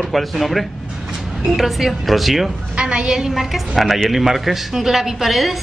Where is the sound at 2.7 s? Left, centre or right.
Right.